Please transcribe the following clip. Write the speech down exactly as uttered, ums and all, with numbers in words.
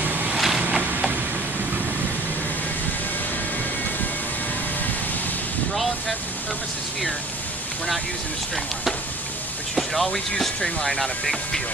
For all intents and purposes here, we're not using a string line, but you should always use string line on a big field.